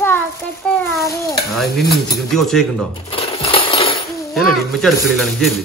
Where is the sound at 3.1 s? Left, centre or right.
Left.